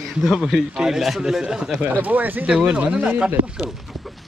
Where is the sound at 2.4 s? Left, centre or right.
Right.